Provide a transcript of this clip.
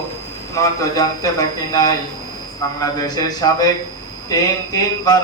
তোমার তো জানতে বাকি নাই, বাংলাদেশের সাবেক তিনবার।